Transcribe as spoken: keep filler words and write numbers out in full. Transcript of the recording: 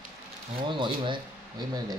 Thôi ngồi im đấy, ngồi im đây để.